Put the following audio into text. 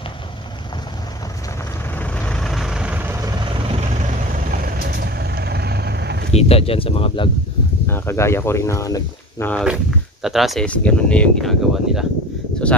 Nakikita dyan sa mga vlog na kagaya ko rin na nagtatrases, ganun na yung ginagawa nila. So sa